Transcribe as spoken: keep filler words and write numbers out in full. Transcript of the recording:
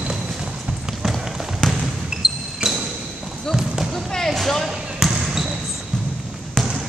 Good, good pass, Jordan.